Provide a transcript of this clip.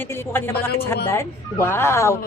Tili ko kanina mag-akyat sa hagdan. Wow!